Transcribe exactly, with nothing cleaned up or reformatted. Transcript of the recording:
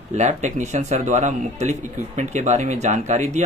Lab technician sir द्वारा मुख्तलिफ equipment के बारे में जानकारी दिया।